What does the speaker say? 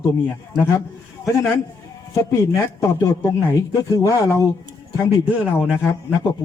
ตัวเมียนะครับ เพราะฉะนั้น Speed Max ตอบโจทย์ตรงไหนก็คือว่าเราทาง breeder เรานะครับนักปรับปรุง